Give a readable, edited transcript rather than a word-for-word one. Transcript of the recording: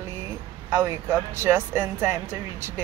I wake up just in time to reach